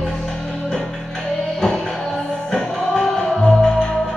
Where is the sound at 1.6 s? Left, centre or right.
Centre.